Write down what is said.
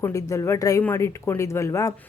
ಇಟ್ಕೊಂಡಿದ್ವಲ್ವ, dry ಮಾಡಿ ಇಟ್ಕೊಂಡಿದ್ವಲ್ವ.